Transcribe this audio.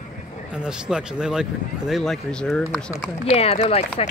And the Schlecks, are they like reserve or something? Yeah, they're like second.